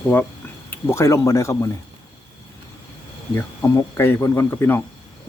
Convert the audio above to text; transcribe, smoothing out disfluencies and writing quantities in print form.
เพราะว่า บ่ค่อยลมบ่ได้ครับมื้อนี้ เดี๋ยวเอาหมกไก่เพิ่นก่อนครับพี่น้อง